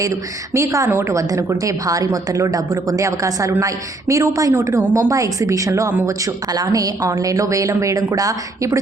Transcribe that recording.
లేదు. మీకు ఆ నోటు వద్దనుకుంటే భారీ మొత్తంలో డబ్బును పొందే అవకాశాలున్నాయి. మీ రూపాయి నోటును ముంబై ఎగ్జిబిషన్లో అమ్మవచ్చు. అలానే ఆన్లైన్లో వేలం వేయడం కూడా ఇప్పుడు.